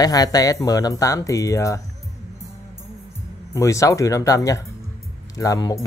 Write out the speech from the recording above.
Hai tay SM58 thì 16 triệu 500 nha, là một.